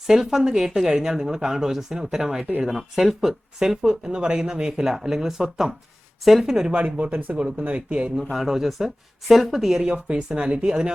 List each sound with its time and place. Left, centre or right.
0.1 s speech: centre
6.7 s speech: right
8.2 s speech: centre
9.8 s speech: right